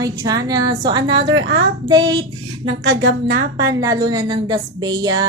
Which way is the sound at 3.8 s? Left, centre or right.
Centre.